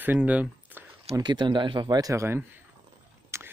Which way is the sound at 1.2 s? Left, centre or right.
Right.